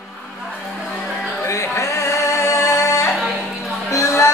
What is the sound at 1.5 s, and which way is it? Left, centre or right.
Singing, left.